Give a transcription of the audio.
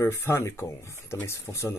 Famicom também funcionou.